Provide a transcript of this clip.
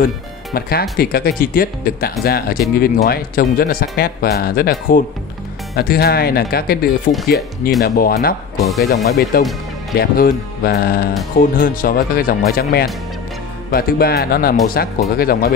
Mặt khác thì các cái chi tiết được tạo ra ở trên cái viên ngói trông rất là sắc nét và rất là khôn. Thứ hai là các cái phụ kiện như là bò nóc của cái dòng ngói bê tông đẹp hơn và khôn hơn so với các cái dòng ngói trắng men. Và thứ ba đó là màu sắc của các cái dòng ngói.